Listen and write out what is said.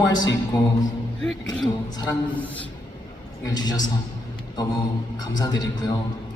할 수 있고 이렇게 또 사랑을 주셔서 너무 감사드리고요.